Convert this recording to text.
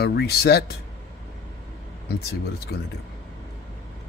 Reset. Let's see what it's going to do.